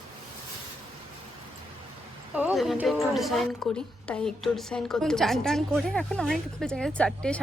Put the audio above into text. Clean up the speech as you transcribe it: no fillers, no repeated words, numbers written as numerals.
ও এখানটা একটু ডিজাইন করি, তাই একটু ডিজাইন করতে চান টান করে এখন অনেক বেজে গেছে, 4টে।